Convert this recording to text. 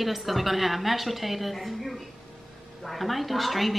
Because we're gonna have mashed potatoes. I might do string beans.